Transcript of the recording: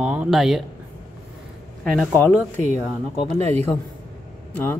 Nó đầy ấy, hay nó có nước thì nó có vấn đề gì không? Đó.